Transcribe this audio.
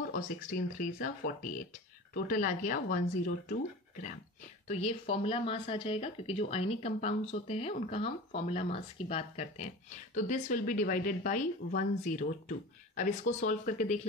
और 16 3 48, टोटल आ गया 102 ग्राम। तो ये फॉर्मूला मास आ जाएगा, क्योंकि जो आयनिक कंपाउंड्स होते हैं उनका हम फॉर्मूला मास की बात करते हैं। तो this will be divided by 102। अब इसको सॉल्व करके देख।